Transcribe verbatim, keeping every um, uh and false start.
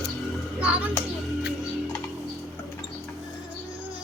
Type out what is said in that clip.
ล้อมันติด